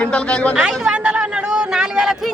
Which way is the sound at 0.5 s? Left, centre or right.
Centre.